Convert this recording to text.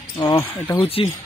ଏଇଟା ହେଉଛି।